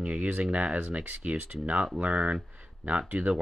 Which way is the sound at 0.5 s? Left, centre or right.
Right.